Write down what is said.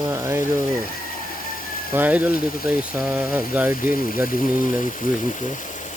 Mga idol. Mga idol, dito tayo sa gardening ng queen ko.